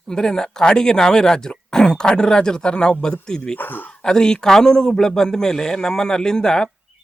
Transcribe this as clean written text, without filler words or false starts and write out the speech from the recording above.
ಅಂದರೆ ಕಾಡಿಗೆ ನಾವೇ ರಾಜರು, ಕಾಡಿನ ರಾಜರ ಥರ ನಾವು ಬದುಕ್ತಿದ್ವಿ. ಆದರೆ ಈ ಕಾನೂನುಗಳು ಬಂದ ಮೇಲೆ ನಮ್ಮನ್ನು ಅಲ್ಲಿಂದ.